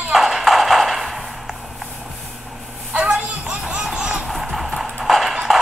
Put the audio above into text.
Everybody in.